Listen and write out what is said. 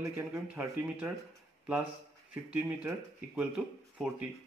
কেনেকৈ কৰিম? 30 meter plus 15 meter equal to 40।